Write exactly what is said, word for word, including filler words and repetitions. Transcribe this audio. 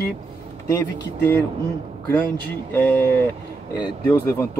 Teve que ter um grande... É, é, Deus levantou.